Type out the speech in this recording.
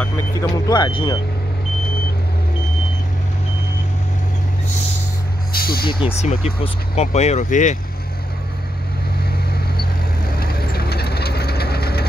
Como é que fica amontoadinho, ó. Subir aqui em cima aqui para os companheiros ver.